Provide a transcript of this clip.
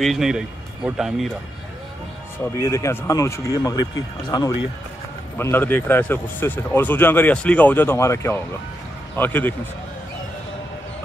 As नहीं रही, वो टाइम नहीं रहा। सो अभी ये देखें अजान हो चुकी है, मगरिब की अजान हो रही है। बंदर देख रहा है ऐसे गुस्से से, और सोचें अगर ये असली का हो जाए तो हमारा क्या होगा। आंखें देखने से।